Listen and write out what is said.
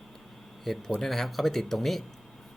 เหตุผลเนี่ยนะครับเขาไปติดตรงนี้